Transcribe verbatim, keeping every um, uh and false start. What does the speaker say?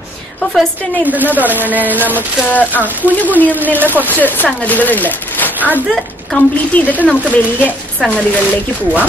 അപ്പൊ ഫസ്റ്റ് തന്നെ എന്തെന്നാ തുടങ്ങണേ, നമുക്ക് ആ കുനു കുനിയെന്നുള്ള കുറച്ച് സംഗതികളുണ്ട്. അത് കംപ്ലീറ്റ് ചെയ്തിട്ട് നമുക്ക് വലിയ സംഗതികളിലേക്ക് പോവാം.